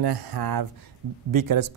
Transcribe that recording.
Have be.